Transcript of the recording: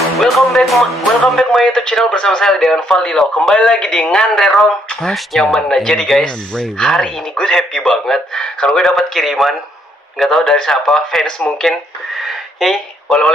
Welcome back my YouTube channel bersama saya dengan Valdi Lau. Kembali lagi di Nganre Rong Nyaman. Nah, jadi guys, hari ini gue happy banget karena gue dapat kiriman, nggak tahu dari siapa, fans mungkin. Nih, oleh-oleh.